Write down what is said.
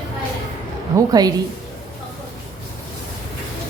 હું ખાઈ રહી?